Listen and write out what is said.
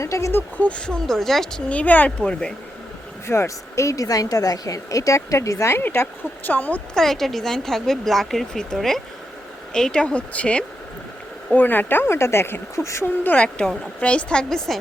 এটা কিন্তু খুব সুন্দর, জাস্ট নিবে আর পরবে। ভিউয়ার্স, এই ডিজাইনটা দেখেন, এটা একটা ডিজাইন, এটা খুব চমৎকার একটা ডিজাইন থাকবে ব্ল্যাকের ভিতরে। এইটা হচ্ছে ওড়নাটা, ওটা দেখেন খুব সুন্দর একটা ওড়না, প্রাইস থাকবে সেম।